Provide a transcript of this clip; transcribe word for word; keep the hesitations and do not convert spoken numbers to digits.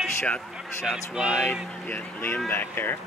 Shot, shots wide. Yeah, Liam back there.